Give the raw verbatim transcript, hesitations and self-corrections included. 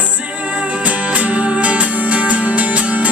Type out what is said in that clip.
Sing.